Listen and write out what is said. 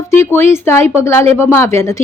કોઈ સ્થાયી પગલાં લેવામાં આવ્યા નથી.